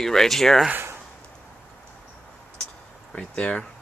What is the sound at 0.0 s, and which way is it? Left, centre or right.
Speech, centre.